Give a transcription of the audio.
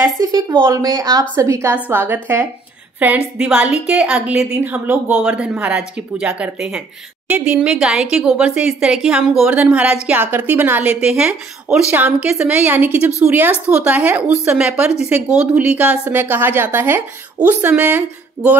Pacific wall में आप सभी का स्वागत है। फ्रेंड्स, दिवाली के अगले दिन हम लोग गोवर्धन महाराज की पूजा करते हैं। ये दिन में गाय के गोबर से इस तरह की हम गोवर्धन महाराज की आकृति बना लेते हैं और शाम के समय यानी कि जब सूर्यास्त होता है उस समय पर, जिसे गोधूली का समय कहा जाता है, उस समय गोवर्धन